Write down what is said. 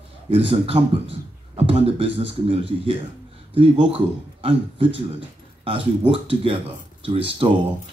It is incumbent upon the business community here to be vocal and vigilant as we work together to restore